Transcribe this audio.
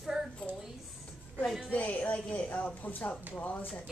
For goalies. Like it pumps out balls at.